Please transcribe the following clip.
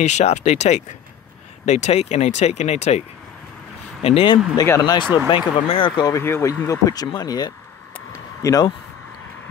These shops, they take. They take and they take and they take. And then they got a nice little Bank of America over here where you can go put your money at. You know.